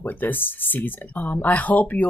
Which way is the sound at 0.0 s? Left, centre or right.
Left.